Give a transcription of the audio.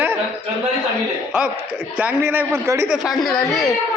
करणारी चांगली नाही. हो, चांगली नाही पण कढी तर चांगली झाली.